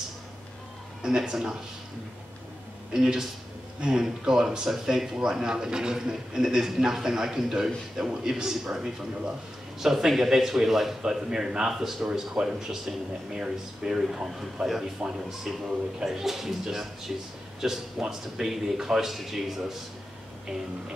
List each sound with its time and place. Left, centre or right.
1.0 s speech: centre
2.9 s speech: centre
15.0 s speech: right
15.5 s speech: centre